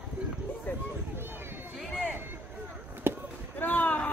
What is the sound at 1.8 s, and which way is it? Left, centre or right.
Music, centre.